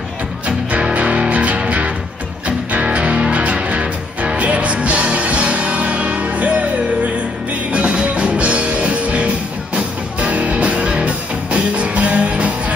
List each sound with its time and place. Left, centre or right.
0.9 s music: right
7.7 s music: right